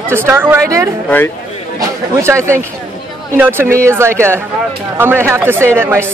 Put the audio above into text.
To start where I did, Right. Which I think, to me is like a, I'm going to have to say that my